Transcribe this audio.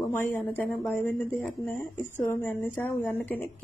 මයි යන තැන බය වෙන්න දෙයක් නෑ. ඉස්සරෝම යන නිසා උයන්න කෙනෙක්.